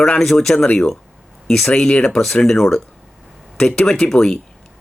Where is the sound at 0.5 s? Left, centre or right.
Left.